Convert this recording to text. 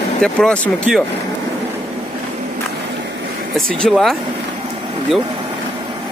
Até próximo aqui, ó. Vai ser de lá, entendeu?